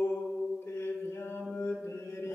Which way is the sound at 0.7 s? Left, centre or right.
Left.